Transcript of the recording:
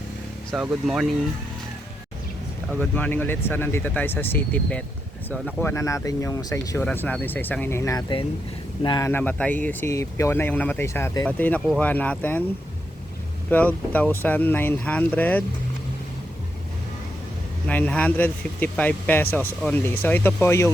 So good morning. So good morning ulit. So nandito tayo sa City Vet. So nakuha na natin yung sa insurance natin sa isang inahin natin na namatay, si Fiona yung namatay sa atin. Ito yung nakuha natin, 12,900 955 pesos only. So ito po yung